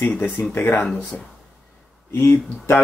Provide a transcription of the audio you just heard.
Sí, desintegrándose. Y tal.